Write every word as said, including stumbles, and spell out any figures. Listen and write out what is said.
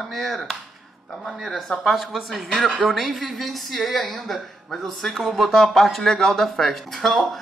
Maneira. Tá maneira. Essa parte que vocês viram, eu nem vivenciei ainda, mas eu sei que eu vou botar uma parte legal da festa. Então,